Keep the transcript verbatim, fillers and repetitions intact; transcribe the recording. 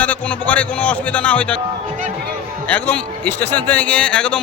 যাতে কোনো প্রকারে কোনো অসুবিধা না হয়ে থাকে। একদম স্টেশন থেকে একদম।